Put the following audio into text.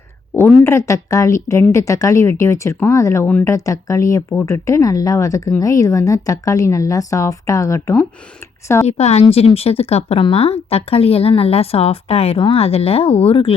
1.5 தக்காளி, 2 தக்காளி வெட்டி வச்சுருக்கோம். அதில் 1.5 தக்காளியை போட்டுட்டு நல்லா வதக்குங்க. இது வந்து தக்காளி நல்லா சாஃப்டாகட்டும். இப்போ 5 நிமிஷத்துக்கு அப்புறமா தக்காளியெல்லாம் நல்லா சாஃப்டாயிரும். அதில் ஒரு